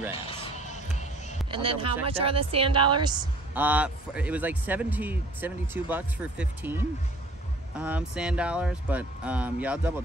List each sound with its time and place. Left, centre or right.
0.6 s music: centre
1.5 s speech: centre